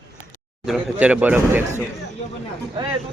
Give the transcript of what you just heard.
મિત્રો, અત્યારે બરફ દેખશો.